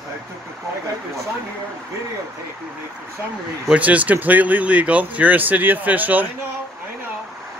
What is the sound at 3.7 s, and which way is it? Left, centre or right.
Speech, centre.